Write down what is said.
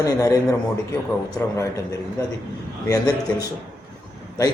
నరేంద్ర మోడీకి ఒక ఉత్తరం రాయటం జరిగింది. అది మీ అందరికీ తెలుసు.